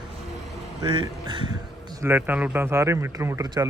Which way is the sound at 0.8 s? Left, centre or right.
Centre.